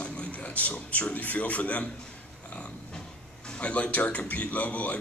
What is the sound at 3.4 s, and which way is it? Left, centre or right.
A man's voice, left.